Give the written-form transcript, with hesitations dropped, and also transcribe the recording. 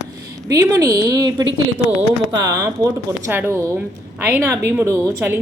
భీముని పిడికిలితో ఒక పోటు పొడిచాడు. అయినా భీముడు.